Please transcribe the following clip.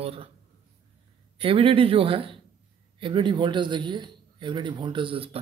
और एवरीडी जो है, एवरीडी वोल्टेज देखिए, एवरीडी voltage is.